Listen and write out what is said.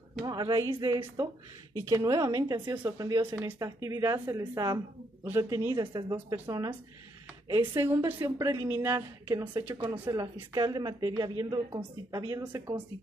¿No? A raíz de esto y que nuevamente han sido sorprendidos en esta actividad, se les ha retenido a estas dos personas. Según versión preliminar que nos ha hecho conocer la fiscal de materia, habiéndose constituido.